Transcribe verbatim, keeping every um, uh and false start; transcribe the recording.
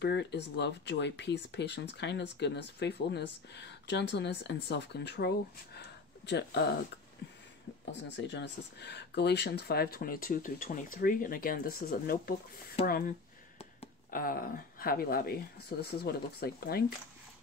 Spirit is love, joy, peace, patience, kindness, goodness, faithfulness, gentleness, and self-control. Je- uh, I was gonna say Genesis. Galatians five twenty-two through twenty-three. And again, this is a notebook from uh, Hobby Lobby. So this is what it looks like blank.